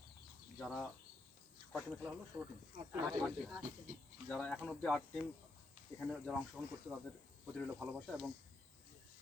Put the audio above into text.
যারা কয় টিমে খেলা হলো? 16 টিম, 8 টিম। যারা এখন অবধি 8 টিম এখানে যারা অংশগ্রহণ করছে তাদের প্রতি রইল ভালোবাসা এবং।